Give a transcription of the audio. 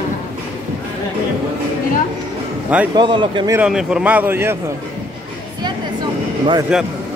Mira. Ay, todo lo que mira uniformado y eso. 7 son. No es cierto.